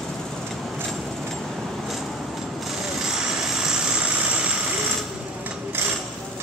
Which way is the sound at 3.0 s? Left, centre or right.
Centre.